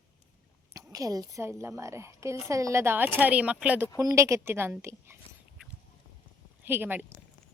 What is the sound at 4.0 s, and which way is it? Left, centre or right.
A woman's voice, right.